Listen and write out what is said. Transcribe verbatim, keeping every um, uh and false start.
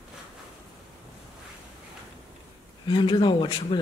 明知道我吃不了。